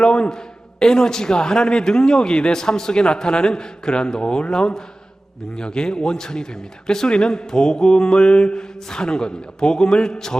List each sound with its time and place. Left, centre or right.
0.0 s a man's voice: centre